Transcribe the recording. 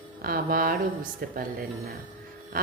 আবারও বুঝতে পারলেন না।